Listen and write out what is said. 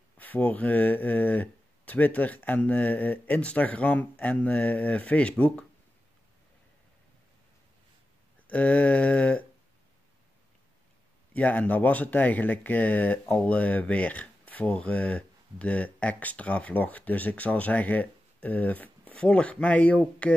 Voor Twitter en Instagram en Facebook. Ja, en dat was het eigenlijk alweer voor de extra vlog. Dus ik zal zeggen, volg mij ook.